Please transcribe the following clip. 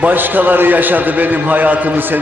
Başkaları yaşadı benim hayatımı sen.